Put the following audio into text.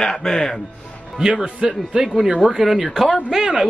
Batman. You ever sit and think when you're working on your car, man, I